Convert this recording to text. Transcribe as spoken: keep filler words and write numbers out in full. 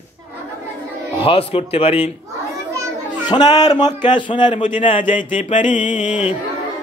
হজ করতে পারি, সোনার মক্কা সোনার মদিনা যাইতে পারি।